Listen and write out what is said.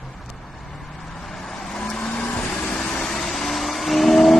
(no speech)